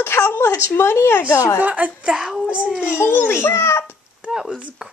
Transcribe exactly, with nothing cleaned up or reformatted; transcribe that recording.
Look how much money I got. You got a thousand. Holy crap. That was